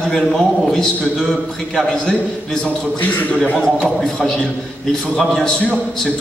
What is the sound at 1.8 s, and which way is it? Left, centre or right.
Speech, centre.